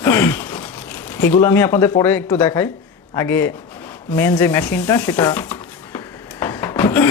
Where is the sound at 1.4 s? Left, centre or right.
Centre.